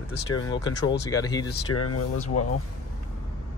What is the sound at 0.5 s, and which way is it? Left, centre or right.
Speech, centre.